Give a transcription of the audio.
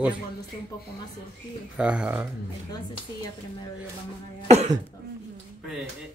Ya cuando esté un poco más surtido. Ajá. Entonces sí, ya primero Dios vamos a dejar la tortilla.